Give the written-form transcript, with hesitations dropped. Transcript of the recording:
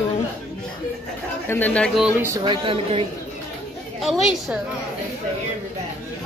And then there go Alicia right down the gate. Alicia.